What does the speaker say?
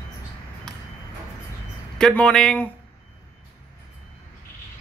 Good morning.